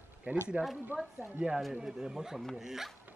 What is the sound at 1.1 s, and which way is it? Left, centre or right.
Speech, right.